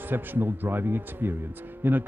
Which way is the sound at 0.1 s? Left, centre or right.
Right.